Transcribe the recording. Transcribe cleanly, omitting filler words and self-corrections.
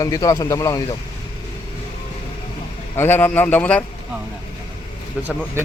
Dito lang, sundan mo lang dito. Ano sir, naramdaman mo sir? Oo, nakita ko. Doon.